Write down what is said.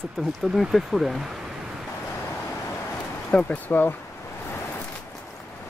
Eu tô todo me perfurando. Então, pessoal,